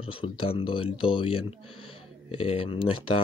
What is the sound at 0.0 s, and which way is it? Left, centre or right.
Speech, left.